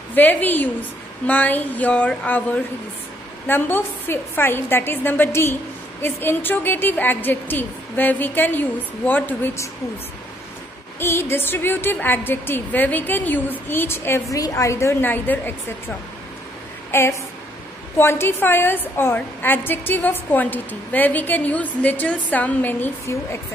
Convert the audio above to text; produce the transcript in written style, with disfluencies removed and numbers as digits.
where we use my, your, our, his. Number 5, that is number D, is interrogative adjective, where we can use what, which, whose. E, distributive adjective, where we can use each, every, either, neither, etc. F, quantifiers or adjective of quantity, where we can use little, some, many, few, etc.